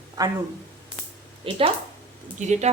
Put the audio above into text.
আর নুন। এটা জিরেটা।